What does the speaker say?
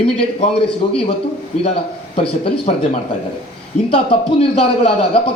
Immediate ಕಾಂಗ್ರೆಸ್ಗೆ ಹೋಗಿ ಇವತ್ತು ವಿಧಾನ ಪರಿಷತ್ತಲ್ಲಿ ಸ್ಪರ್ಧೆ ಮಾಡ್ತಾ ಇದ್ದಾರೆ. ಇಂಥ ತಪ್ಪು ನಿರ್ಧಾರಗಳಾದಾಗ.